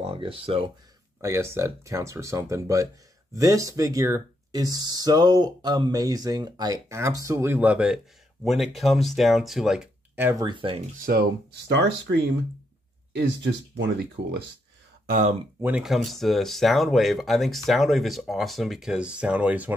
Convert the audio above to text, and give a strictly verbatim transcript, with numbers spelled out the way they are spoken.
Longest, so I guess that counts for something. But this figure is so amazing. I absolutely love it when it comes down to like everything. So Starscream is just one of the coolest. Um, when it comes to Soundwave, I think Soundwave is awesome because Soundwave is one